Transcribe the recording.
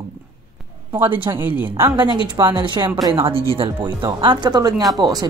Mukha din siyang alien. Ang kanyang gauge panel, syempre naka-digital po ito. At katulad nga po sa